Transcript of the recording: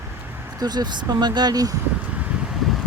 Którzy wspomagali.